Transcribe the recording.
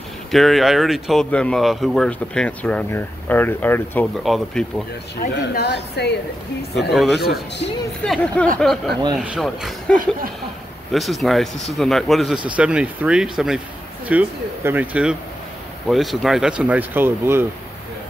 Gary, I already told them who wears the pants around here. I already told all the people. Yes, she I did not say it. He said it. Oh, this is. He said it. I'm wearing shorts. This is nice. This is a nice. What is this? A 73, 72? 72. Well, this is nice. That's a nice color blue. Yeah.